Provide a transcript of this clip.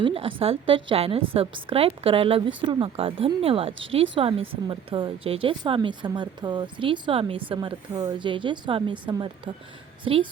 नवीन असाल तर channel subscribe करायला विसरू नका. धन्यवाद. श्री स्वामी समर्थ. जय जय स्वामी समर्थ. श्री स्वामी समर्थ. जय जय स्वामी समर्थ. श्री.